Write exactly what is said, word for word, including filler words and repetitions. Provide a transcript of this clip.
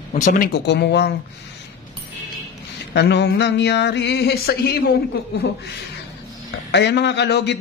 Unsa man ning kuko mo, Wang? Anong nangyari sa imong kuko? Ayan mga kalugit.